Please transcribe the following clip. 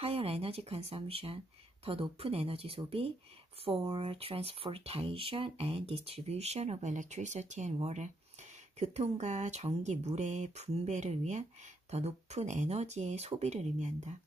Higher energy consumption, 더 높은 에너지 소비 for transportation and distribution of electricity and water. 교통과 전기, 물의 분배를 위한 더 높은 에너지의 소비를 의미한다.